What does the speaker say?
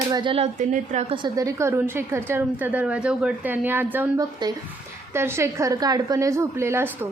दरवाजा लावते. नेत्रा कसं तरी करून शेखरच्या रूमचा दरवाजा उघडते आणि आत जाऊन बघते तर शेखर गाढपणे झोपलेला असतो.